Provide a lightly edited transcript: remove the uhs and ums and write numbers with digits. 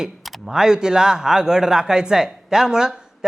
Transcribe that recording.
महायुतीला हा गड राखायचा आहे, त्यामुळं.